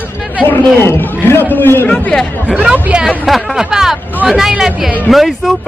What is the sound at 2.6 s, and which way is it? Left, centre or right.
A man's voice, centre.